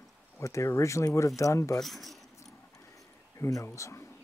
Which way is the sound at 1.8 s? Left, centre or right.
Centre.